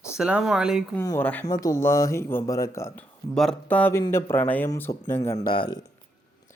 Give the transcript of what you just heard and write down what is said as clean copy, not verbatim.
അസ്സലാമു അലൈക്കും വറഹ്മത്തുള്ളാഹി വബറകാതുഹു. ഭർത്താവിന്റെ പ്രണയം സ്വപ്നം കണ്ടാൽ.